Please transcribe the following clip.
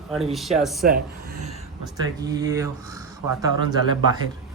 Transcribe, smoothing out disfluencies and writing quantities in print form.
आणि विषय असा आहे मस्त आहे की वातावरण झालं बाहेर.